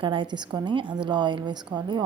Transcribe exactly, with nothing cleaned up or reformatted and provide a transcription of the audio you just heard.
కడాయి తీసుకొని అందులో ఆయిల్ వేసుకోవాలి.